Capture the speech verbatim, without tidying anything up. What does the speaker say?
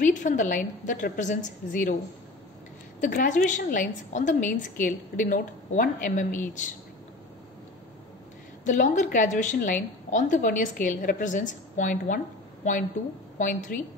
Read from the line that represents zero. The graduation lines on the main scale denote one millimeter each. The longer graduation line on the vernier scale represents zero point one, zero point two, zero point three,